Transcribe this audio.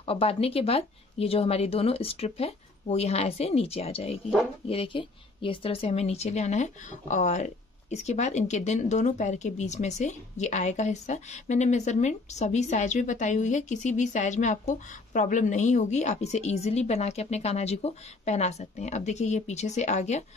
और बांधने के बाद ये जो हमारी दोनों स्ट्रिप है वो यहाँ ऐसे नीचे आ जाएगी। ये देखिए, ये इस तरह से हमें नीचे ले आना है और इसके बाद इनके दोनों पैर के बीच में से ये आएगा हिस्सा। मैंने मेजरमेंट सभी साइज में बताई हुई है, किसी भी साइज में आपको प्रॉब्लम नहीं होगी, आप इसे इजीली बना के अपने कान्हा जी को पहना सकते हैं। अब देखिए ये पीछे से आ गया।